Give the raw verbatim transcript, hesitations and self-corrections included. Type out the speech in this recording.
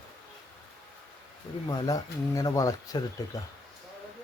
ഒരു മല ഇങ്ങനെ വളച്ചെടുത്തേക്ക.